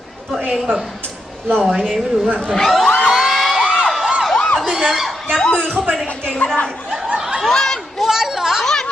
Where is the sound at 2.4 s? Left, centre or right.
Centre.